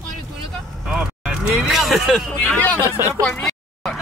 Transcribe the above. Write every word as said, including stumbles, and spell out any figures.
Nei vienas, nei vienas nepamėgo.